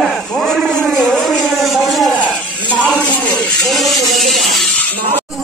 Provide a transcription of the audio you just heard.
4.